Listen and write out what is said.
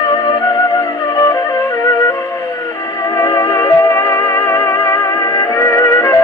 (no speech)